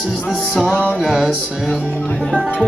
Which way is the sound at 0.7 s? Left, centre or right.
Left.